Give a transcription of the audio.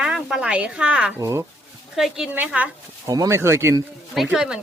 ย่างปลาไหลค่ะ โอ้ เคยกินไหมคะ ผมว่าไม่เคยกิน ไม่เคยเหมือน